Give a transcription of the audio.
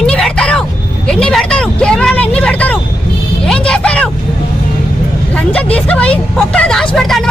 ఎన్ని పెడతారు? ఎన్ని పెడతారు? కెమెరాలు ఎన్ని పెడతారు? ఏం చేస్తారు? లంచం తీసుకుపోయి పొక్కలు దాచి పెడతాను.